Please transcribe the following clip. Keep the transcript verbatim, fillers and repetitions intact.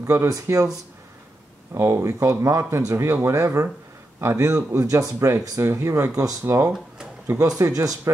Go those hills, or we call it mountains or hill, whatever, uh, the needle will just break. So here I go slow. To go slow, you just press.